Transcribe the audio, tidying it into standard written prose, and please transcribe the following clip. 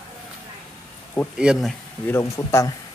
Phút yên này, ghi đông phút tăng.